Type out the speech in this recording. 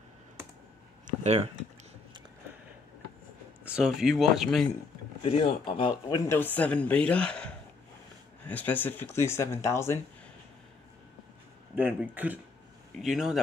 There. So if you watch my video about Windows 7 beta, specifically 7000, then we could, you know that.